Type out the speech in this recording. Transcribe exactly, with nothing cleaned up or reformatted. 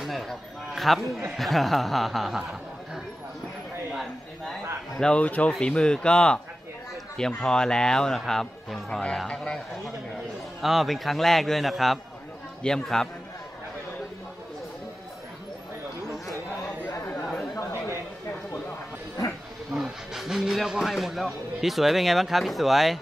ครับ เราโชว์ฝีมือก็ เพียงพอแล้วนะครับ เพียงพอแล้ว อ๋อเป็นครั้งแรกด้วยนะครับ เยี่ยมครับ ไม่มีแล้วก็ให้หมดแล้ว พี่สวยเป็นไงบ้างครับพี่สวย